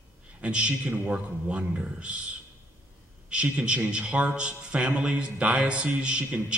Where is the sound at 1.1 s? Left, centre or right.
Right.